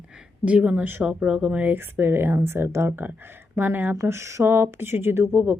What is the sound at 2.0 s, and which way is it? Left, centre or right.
Speech, right.